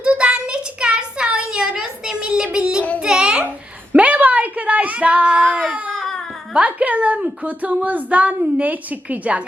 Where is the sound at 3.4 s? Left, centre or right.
Right.